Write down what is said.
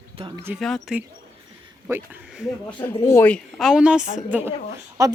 Так, дев'ятий. Ой, Не ваш, Андрій. Ой, а у нас Андрій не ваш. А.